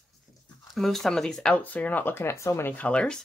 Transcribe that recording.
Move some of these out so you're not looking at so many colors.